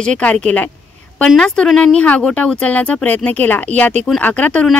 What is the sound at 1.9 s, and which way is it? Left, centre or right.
Speech, left.